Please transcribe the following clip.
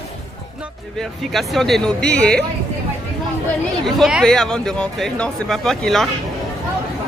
Non, vérification de nos billets. Il faut payer avant de rentrer. Non, c'est papa qui l'a.